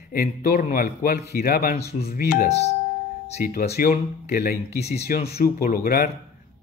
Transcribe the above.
en torno al cual giraban sus vidas, situación que la Inquisición supo lograr.